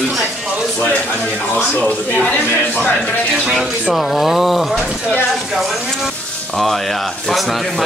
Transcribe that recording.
But I mean, also the beautiful man behind the camera. Aww. Oh yeah, it's not.